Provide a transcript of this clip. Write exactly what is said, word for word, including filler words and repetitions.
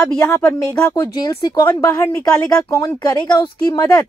अब यहाँ पर मेघा को जेल से कौन बाहर निकालेगा, कौन करेगा उसकी मदद?